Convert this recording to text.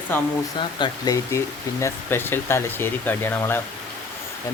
Samosa, cutlet, പിന്നെ special Thalassery കടിയാണ് നമ്മളെ.